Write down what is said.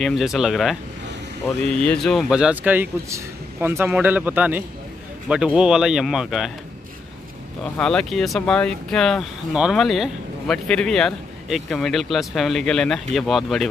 जैसा लग रहा है। और ये जो बजाज का ही कुछ कौन सा मॉडल है पता नहीं, बट वो वाला यामाहा का है। तो हालांकि ये सब बाइक नॉर्मल ही है, बट फिर भी यार एक middle class family के लिए ना ये बहुत बड़ी।